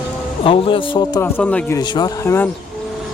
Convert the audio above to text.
Avluya sol taraftan da giriş var. Hemen.